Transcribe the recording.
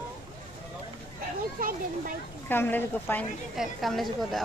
Come, let's go find. Come, let's go the.